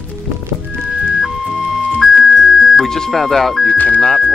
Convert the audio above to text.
We just found out you cannot